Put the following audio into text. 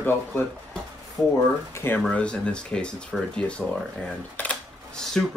Belt clip for cameras. In this case, it's for a DSLR, and super.